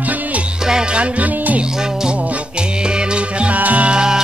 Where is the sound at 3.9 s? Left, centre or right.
Centre.